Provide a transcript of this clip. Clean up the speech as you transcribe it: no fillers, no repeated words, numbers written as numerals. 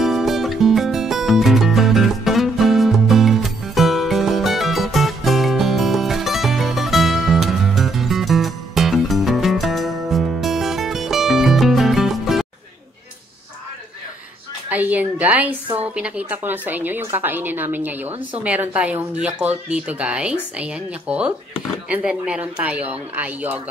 Ayan guys, so pinakita ko na sa inyo yung kakainin namin ngayon. So meron tayong Yakult dito guys. Ayan, Yakult. And then meron tayong yogurt.